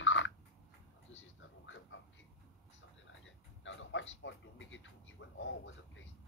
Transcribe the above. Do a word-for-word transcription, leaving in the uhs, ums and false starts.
This is the local pumpkin, something like that. Now the white spot, don't make it too even all over the place.